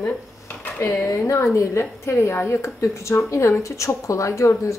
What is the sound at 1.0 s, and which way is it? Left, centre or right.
A woman's voice, left.